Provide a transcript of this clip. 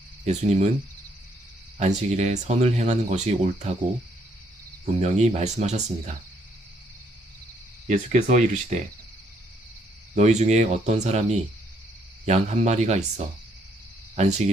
예수님은 안식일에 선을 행하는 것이 옳다고 분명히 말씀하셨습니다. 예수께서 이르시되 너희 중에 어떤 사람이 양 한 마리가 있어 안식일에